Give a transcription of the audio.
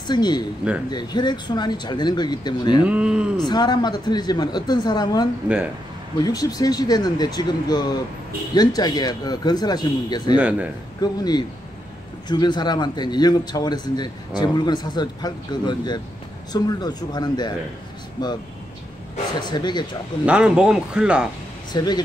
특성이 이제 혈액 순환이 잘 되는 거기 때문에 사람마다 틀리지만 어떤 사람은 뭐 63시 됐는데 지금 그 연짝에 그 건설하시는 분 계세요. 그분이 주변 사람한테 이제 영업 차원에서 이제 제 물건을 사서 그거 이제 선물도 주고 하는데 뭐 새벽에 조금 나는 먹으면 큰일 나. 새벽에.